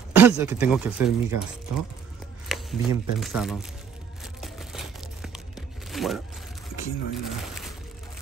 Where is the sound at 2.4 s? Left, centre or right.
Centre.